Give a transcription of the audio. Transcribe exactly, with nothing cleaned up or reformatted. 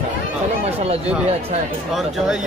चलो माशाल्लाह, जो भी है अच्छा है। और जो है।